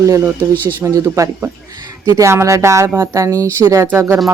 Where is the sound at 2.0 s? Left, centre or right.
Right.